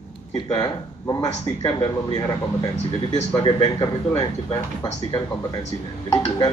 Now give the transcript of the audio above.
Kita memastikan dan memelihara kompetensi. Jadi dia sebagai banker itulah yang kita pastikan kompetensinya. Jadi bukan